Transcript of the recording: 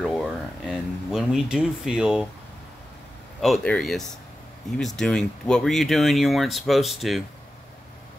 And when we do feel... Oh, there he is. He was doing... What were you doing you weren't supposed to?